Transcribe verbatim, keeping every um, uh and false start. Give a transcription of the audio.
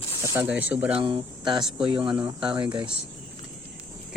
Saka guys, sobrang taas po yung ano, kahoy guys.